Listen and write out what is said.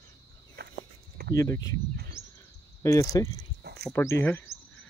ये देखिए, ये ऐसे प्रॉपर्टी है।